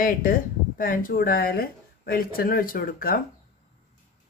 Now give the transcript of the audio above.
ആയിട്ട് പാൻ ചൂടായാൽ വെളിച്ചെണ്ണ ഒഴിച്ചു കൊടുക്കാം.